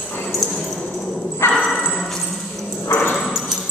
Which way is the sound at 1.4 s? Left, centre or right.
Left.